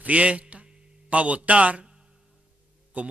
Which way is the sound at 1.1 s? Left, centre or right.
Right.